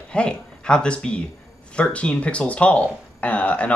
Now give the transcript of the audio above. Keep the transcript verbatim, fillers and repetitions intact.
hey, have this be thirteen pixels tall, uh, and